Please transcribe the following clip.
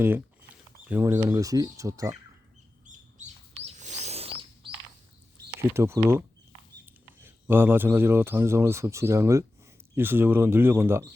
병원에 가는 것이 좋다. Keto flu와 마찬가지로 탄수화물 섭취량을 일시적으로 늘려본다.